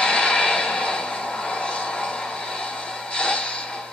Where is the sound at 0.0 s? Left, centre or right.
Left.